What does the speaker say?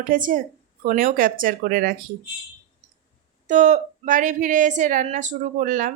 উঠেছে, ফোনেও ক্যাপচার করে রাখি। তো বাড়ি ফিরে এসে রান্না শুরু করলাম।